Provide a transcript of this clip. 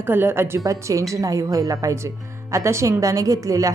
Colour अजिबात change नाही व्हायला पाहिजे. आता शेंगदाणे घेतलेले.